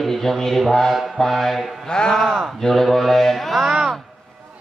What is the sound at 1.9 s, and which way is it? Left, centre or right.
Speech, centre.